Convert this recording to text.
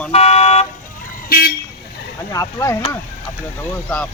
आणि आपला आहे ना, आपल्या जवळचा.